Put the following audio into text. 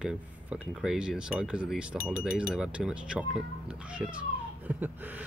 Going fucking crazy inside because of the Easter holidays and they've had too much chocolate. Little shit.